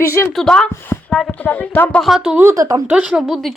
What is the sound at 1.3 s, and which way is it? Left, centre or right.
Speech, left.